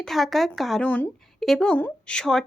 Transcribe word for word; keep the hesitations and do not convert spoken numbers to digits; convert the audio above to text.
থাকার কারণ এবং।